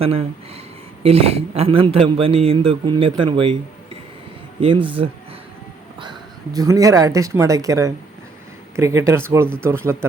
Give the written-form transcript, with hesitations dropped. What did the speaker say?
ಇಲ್ಲಿ ಅನಂತ್ ಅಂಬಾನಿ ಹಿಂದೆ ಕುಣ್ಯತನ ಬೈ. ಏನು ಜೂನಿಯರ್ ಆರ್ಟಿಸ್ಟ್ ಮಾಡಾಕ್ಯಾರ, ಕ್ರಿಕೆಟರ್ಸ್ಗಳ್ದು ತೋರ್ಸ್ಲತ್ತಾರ.